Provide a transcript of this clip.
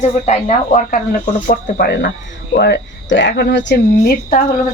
যাবো তাই না, ওর কারণে কোনো পড়তে পারে না। তো এখন হচ্ছে মিফতা হলো।